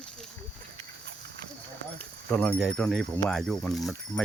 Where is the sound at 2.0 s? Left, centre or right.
Centre.